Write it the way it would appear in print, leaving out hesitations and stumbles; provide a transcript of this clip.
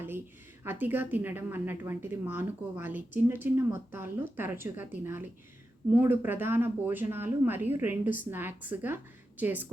అతిగా తినడం అన్నటువంటిది మానుకోవాలి. చిన్న చిన్న మొత్తాల్లో తరచుగా తినాలి. 3 ప్రధాన భోజనాలు మరియు 2 స్నాక్స్గా చేసుకో.